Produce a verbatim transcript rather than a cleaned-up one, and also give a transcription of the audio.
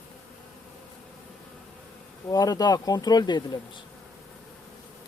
Bu arı daha kontrol de edilemez.